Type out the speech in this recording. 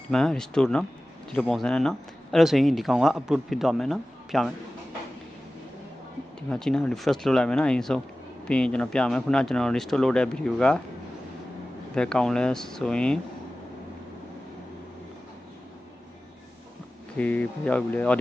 ဒီမှာ restore နော်ဒီလိုပုံစံနဲ့နော်အဲ့လိုဆိုရင်ဒီကောင်က upload ဖြစ်သွားမယ်နော်ပြမယ်ဒီမှာကြည့်နော် refresh လုပ်လိုက်မယ်နော်အရင်ဆုံးပြီးရင်ကျွန်တော်ပြမယ်ခုနကျွန်တော် restore လုပ်တဲ့ video ကဘယ်ကောင်လဲဆိုရင် okay ဘယ်ရောက်ပြီလဲ။